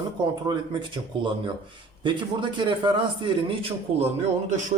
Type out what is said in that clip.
Kontrol etmek için kullanılıyor. Peki buradaki referans değeri niçin kullanılıyor? Onu da şöyle